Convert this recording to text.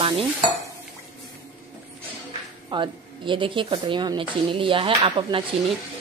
पानी। और ये देखिए कटोरी में हमने चीनी लिया है। आप अपना चीनी